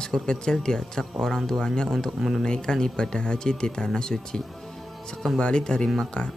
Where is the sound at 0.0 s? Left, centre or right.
Left.